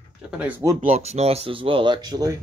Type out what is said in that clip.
Japanese woodblock's nice as well, actually.